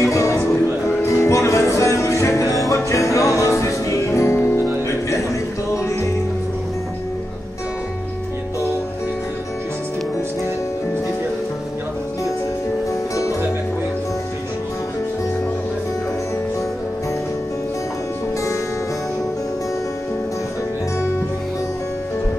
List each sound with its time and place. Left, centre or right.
0.0 s music: left
13.1 s music: left